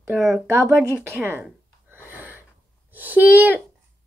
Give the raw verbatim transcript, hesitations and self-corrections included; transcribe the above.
The garbage can. He.